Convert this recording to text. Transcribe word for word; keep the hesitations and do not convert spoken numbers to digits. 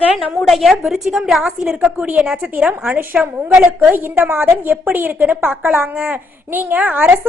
நம்முடைய விருச்சிகம் ராசியில் இருக்கக்கூடிய நட்சத்திரம் அனுஷம். உங்களுக்கு இந்த மாதம் எப்படி இருக்குன்னு பார்க்கலாங்க. நீங்க அரசு.